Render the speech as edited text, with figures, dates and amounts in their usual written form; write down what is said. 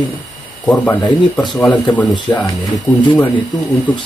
Korban, dan ini persoalan kemanusiaan. Jadi kunjungan itu untuk